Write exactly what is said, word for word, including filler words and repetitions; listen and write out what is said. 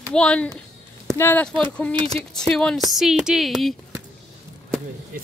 One. Now that's what I call Music two on C D. I mean, it's